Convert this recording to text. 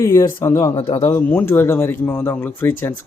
Years வந்து அவங்க, அதாவது 3 வருடம் வரைக்குமே வந்து அவங்களுக்கு ஃப்ரீ சான்ஸ்.